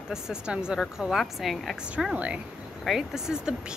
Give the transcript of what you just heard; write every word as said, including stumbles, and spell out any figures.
The systems that are collapsing externally, right? This is the